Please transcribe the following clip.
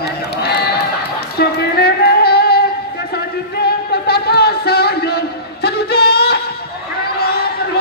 Sopinene kesanjung tetap sanjung. Setuju.